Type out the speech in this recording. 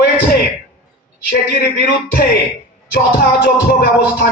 হয়েছে সেটির বিরুদ্ধে যথাযথ ব্যবস্থা।